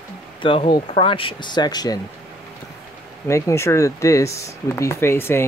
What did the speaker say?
the whole crotch section, making sure that this would be facing